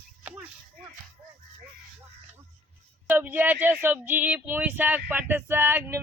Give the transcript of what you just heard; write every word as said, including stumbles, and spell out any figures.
সবজি আছে, সবজি, পুঁই শাক, পাটের শাক।